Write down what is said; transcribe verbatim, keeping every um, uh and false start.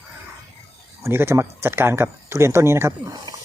วันนี้ก็จะมาจัดการกับทุเรียนต้นนี้นะครับ